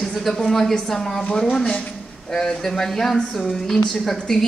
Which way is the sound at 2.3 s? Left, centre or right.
Centre.